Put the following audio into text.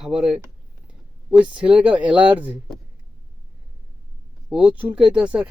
খাবারে ওই ছেলের গায়ে অ্যালার্জি, ও চুলকাইতেছে আর।